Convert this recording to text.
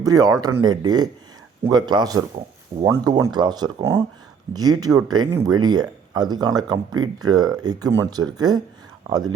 Every alternate டே உங்கள் class இருக்கும், 1 to 1 class இருக்கும். ஜிடிஓ ட்ரைனிங் வெளியே, அதுக்கான கம்ப்ளீட் எக்யூப்மெண்ட்ஸ் இருக்குது. அதில்.